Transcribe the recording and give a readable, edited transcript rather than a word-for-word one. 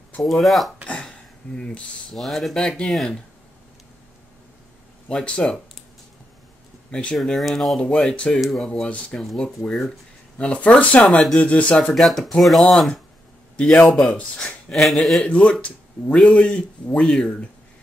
Pull it out and slide it back in. Like so. Make sure they're in all the way too, otherwise it's going to look weird. Now the first time I did this, I forgot to put on the elbows, and it looked really weird.